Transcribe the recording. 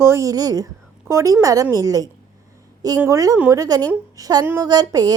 கோயிலில் கொடிமரம் இல்லை. இங்குள்ள முருகனின் சண்முகர் பெயர்.